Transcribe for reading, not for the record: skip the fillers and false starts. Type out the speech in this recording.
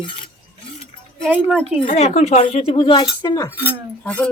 এই মাছই। আরে এখন সরস্বতী পুজো আসছে না, এখন।